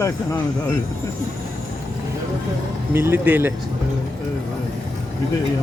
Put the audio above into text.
Derken Ahmet abi. Milli deli. Evet. Bir de.